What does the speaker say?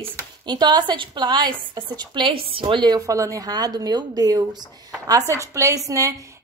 Então, a Asset Place, olha eu falando errado, meu Deus. A Asset Place, né?